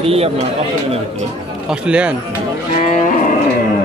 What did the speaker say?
আপনার Australian. Australian.